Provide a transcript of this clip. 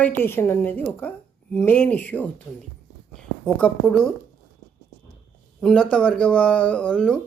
Exploitation అనేది ఒక main issue అవుతుంది. ఒకప్పుడు ఉన్నత వర్గ వాళ్ళు.